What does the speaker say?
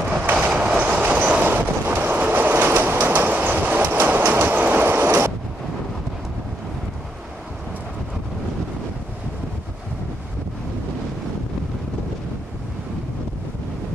(no speech)